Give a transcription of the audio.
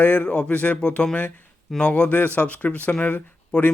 অফিসে প্রথমে নগদে সাবস্ক্রিপশনের।